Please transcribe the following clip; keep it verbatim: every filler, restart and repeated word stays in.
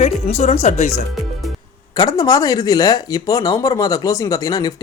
Insurance advisor. கடந்த மாதம் இறுதியில் இப்போ நவம்பர் மாத க்ளோசிங் பார்த்தீங்கன்னா நிஃப்டி.